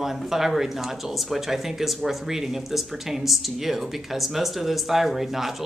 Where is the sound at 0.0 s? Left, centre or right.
Centre.